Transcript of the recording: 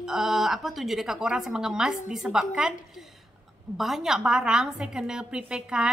Apa tunjuk dekat korang saya mengemas disebabkan banyak barang saya kena preparekan.